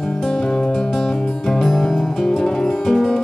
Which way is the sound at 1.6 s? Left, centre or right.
Centre.